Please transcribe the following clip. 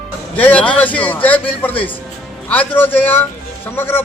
જય આદિવાસી, જય ભીલ પ્રદેશ. આજ રોજ અહીંયા સમગ્ર